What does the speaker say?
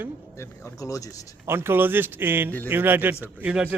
Oncologist. Oncologist in Dealing with the United cancer patients.